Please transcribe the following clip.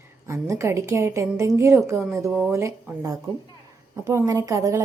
അന്ന് കടിക്കായിട്ട് എന്തെങ്കിലുമൊക്കെ ഒന്ന് ഇതുപോലെ ഉണ്ടാക്കും. അപ്പോൾ അങ്ങനെ കഥകൾ.